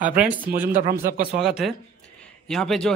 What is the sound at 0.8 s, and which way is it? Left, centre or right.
Speech, right.